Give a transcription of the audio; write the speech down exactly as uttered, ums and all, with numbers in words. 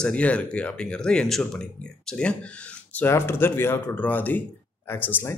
சரியாக இருக்குது அப்படிங்கிறத என்ஷூர் பண்ணிக்கோங்க, சரியா? So after that we have to draw the axis line.